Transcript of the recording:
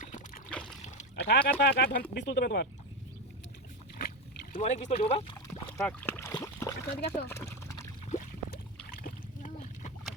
আর থাক, আর থাক, আর ধান বীজ তুলতে হবে তোমার। তুমি অনেক বীজ তুলছো বাবা, থাক। এদিকে আসো।